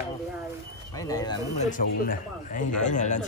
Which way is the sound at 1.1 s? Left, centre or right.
Centre.